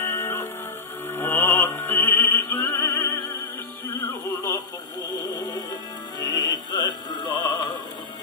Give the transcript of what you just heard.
Un baiser sur le front et des fleurs.